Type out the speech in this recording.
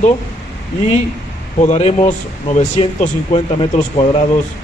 Y podaremos 950 metros cuadrados.